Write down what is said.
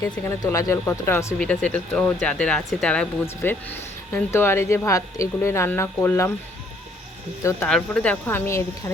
সেখানে তোলা জল কতটা অসুবিধা সেটা তো যাদের আছে তারা বুঝবে। তো আর এই যে ভাত এগুলোই রান্না করলাম। তো তারপরে দেখো আমি এখানে।